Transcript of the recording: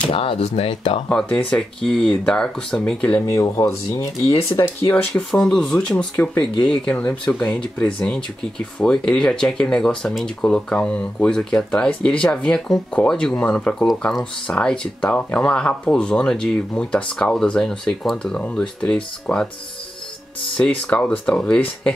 Dados, né, e tal. Ó, tem esse aqui, Darkus também, que ele é meio rosinha. E esse daqui eu acho que foi um dos últimos que eu peguei, que eu não lembro se eu ganhei de presente, o que que foi. Ele já tinha aquele negócio também de colocar um coisa aqui atrás. E ele já vinha com código, mano, pra colocar num site e tal. É uma raposona de muitas caudas aí, não sei quantas. 1, 2, 3, 4, 6 caudas talvez.